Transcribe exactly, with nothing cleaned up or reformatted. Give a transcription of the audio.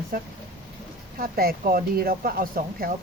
สัก ถ้าแตกกอดีเราก็เอาสองแถว